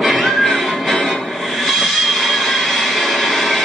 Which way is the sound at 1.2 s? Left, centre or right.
Centre.